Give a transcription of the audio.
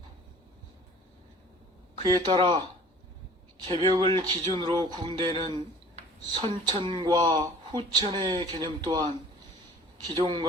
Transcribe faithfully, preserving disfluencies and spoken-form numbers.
그에 따라 개벽을 기준으로 구분되는 선천과 후천의 개념 또한 기존과